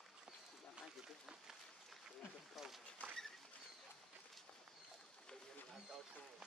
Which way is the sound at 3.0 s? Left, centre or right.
Left.